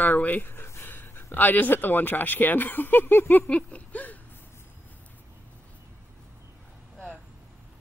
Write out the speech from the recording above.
Are we? I just hit the one trash can.